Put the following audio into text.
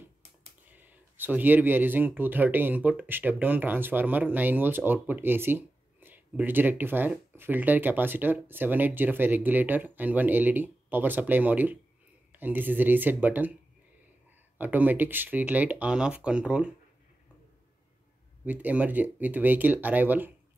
So here we are using 230 input step down transformer, 9 volts output AC, bridge rectifier, filter capacitor, 7805 regulator and one LED, power supply module. And this is reset button, automatic street light on off control with vehicle arrival.